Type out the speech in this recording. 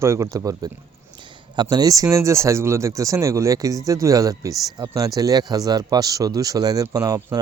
ক্রয় করতে পারবেন। আপনার স্ক্রিনে যে সাইজগুলো দেখতেছেন এগুলো 1 কেজিতে 2000 পিস। আপনারা চাইলে 1000, 500, 200 লাইনের পোনা আপনারা।